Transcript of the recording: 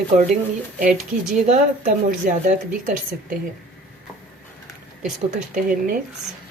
According add कीजिएगा, कम और ज़्यादा भी कर सकते हैं। इसको करते हैं मिक्स।